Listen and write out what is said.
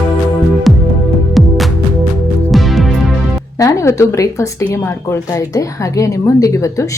ನಾನಿವತ್ತು ಬ್ರೇಕ್ಫಾಸ್ಟಿಗೆ ಮಾಡ್ಕೊಳ್ತಾ ಇದ್ದೆ. ಹಾಗೆ ನಿಮ್ಮೊಂದಿಗೆ ಇವತ್ತು.